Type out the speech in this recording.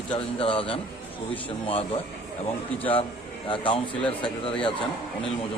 Teacher in charge আছেন সুবীর সেন মহোদয় এবং টিচার কাউন্সিলের সেক্রেটারি আছেন অনিল মজুমদার।